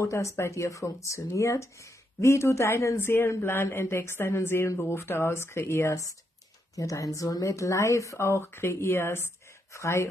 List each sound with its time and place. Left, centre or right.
0.0 s speech: left
6.7 s speech: left